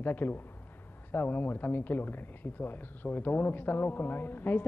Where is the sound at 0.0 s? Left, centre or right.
Left.